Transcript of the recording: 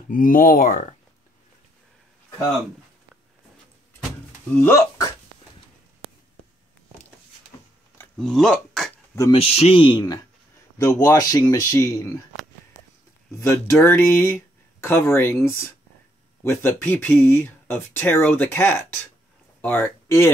More. Come. Look. Look. The machine. The washing machine. The dirty coverings with the pee-pee of Taro the cat are in.